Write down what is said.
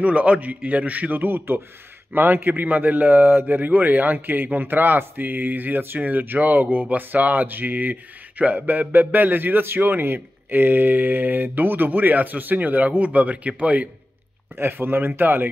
Nulla. Oggi gli è riuscito tutto, ma anche prima del rigore, anche i contrasti, situazioni del gioco, passaggi, cioè belle situazioni, e dovuto pure al sostegno della curva, perché poi è fondamentale.